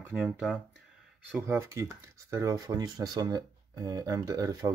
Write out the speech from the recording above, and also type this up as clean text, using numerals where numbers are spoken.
Zamknięta. Słuchawki stereofoniczne Sony MDR-V.